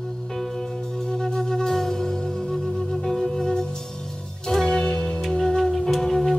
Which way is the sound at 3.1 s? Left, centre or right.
Centre.